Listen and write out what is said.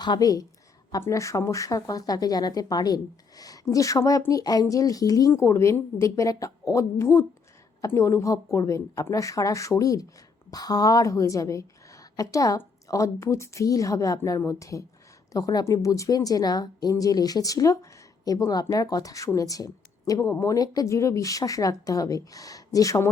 ভাবে আপনার সমস্যার কথা তাকে জানাতে পারেন। যে সময় আপনি অ্যাঞ্জেল হিলিং করবেন, দেখবেন একটা অদ্ভুত আপনি অনুভব করবেন, আপনার সারা শরীর ভার হয়ে যাবে, একটা অদ্ভুত ফিল হবে আপনার মধ্যে। তখন আপনি বুঝবেন যে না, এঞ্জেল এসেছিল এবং আপনার কথা শুনেছে। এবং মনে একটা দৃঢ় বিশ্বাস রাখতে হবে যে সমস্যা।